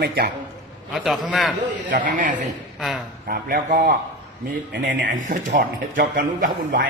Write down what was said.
ไม่จัด เอาจอดข้างหน้า จอดข้างหน้าสิ ครับแล้วก็มีเนี่ยอันนี้ก็จอดกันรุ่นบ้าวุ่นวาย